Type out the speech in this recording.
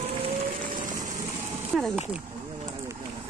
মারা গেছে।